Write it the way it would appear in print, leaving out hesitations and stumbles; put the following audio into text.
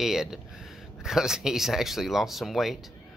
Ed because he's actually lost some weight.